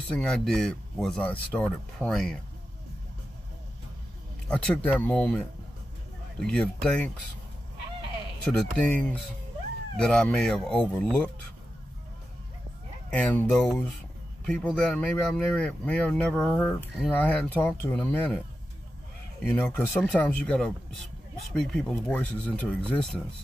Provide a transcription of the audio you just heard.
Thing I did was I started praying. I took that moment to give thanks to the things that I may have overlooked and those people that maybe I may have never heard, I hadn't talked to in a minute. Because sometimes you got to speak people's voices into existence.